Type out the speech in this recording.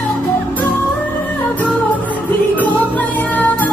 Magbago, di ko kaya.